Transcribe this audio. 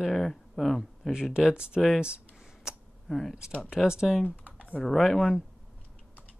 There, boom, there's your dead space. All right, stop testing, go to right one.